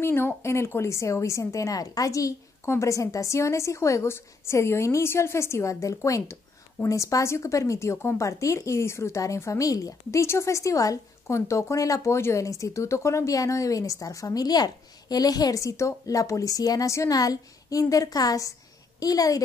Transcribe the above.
Culminó en el Coliseo Bicentenario. Allí, con presentaciones y juegos, se dio inicio al Festival del Cuento, un espacio que permitió compartir y disfrutar en familia. Dicho festival contó con el apoyo del Instituto Colombiano de Bienestar Familiar, el Ejército, la Policía Nacional, Indercas y la